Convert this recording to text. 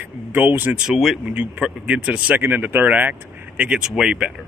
Goes into it, when you get into the second and the third act, it gets way better.